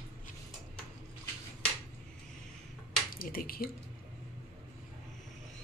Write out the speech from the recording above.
ये देखिए।